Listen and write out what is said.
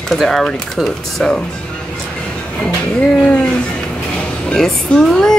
because they're already cooked. So yeah, it's lit.